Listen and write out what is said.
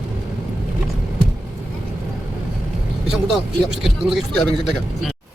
Geçen burada şey yapmıştık ya, kırmızı geçmiştik ya ben giderken.